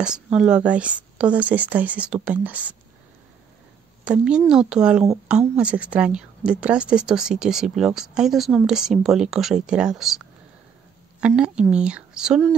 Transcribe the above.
No lo hagáis, todas estáis estupendas. También noto algo aún más extraño. Detrás de estos sitios y blogs hay dos nombres simbólicos reiterados: Ana y Mía. Son una